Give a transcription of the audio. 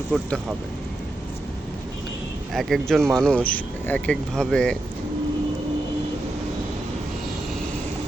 করতে হবে। এক একজন মানুষ এক একভাবে।